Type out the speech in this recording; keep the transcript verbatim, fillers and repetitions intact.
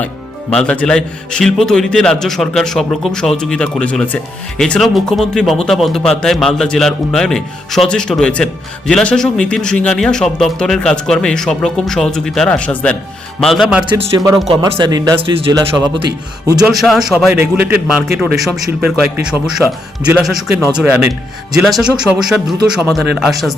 মালদা জেলায় শিল্প তৈরিতে রাজ্য সরকার সব রকম সহযোগিতা করে চলেছে। এছাড়াও মুখ্যমন্ত্রী মমতা বন্দ্যোপাধ্যায় মালদা জেলার উন্নয়নে সচেষ্ট রয়েছেন। জেলাশাসক নিতিন সিঙ্গানিয়া সব দপ্তরের কাজকর্মে সব রকম সহযোগিতার আশ্বাস দেন। Malda Merchants Chamber of Commerce and Industries জেলা সভাপতি উজ্জ্বল সাহা সভায় রেগুলেটেড মার্কেট ও রেশম শিল্পের কয়েকটি সমস্যা জেলাশাসকের নজরে আনেন। জেলাশাসক সমস্যার দ্রুত সমাধানের আশ্বাস।